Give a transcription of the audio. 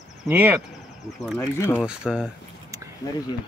Нет. Ушла на резину? Холостая. На резину.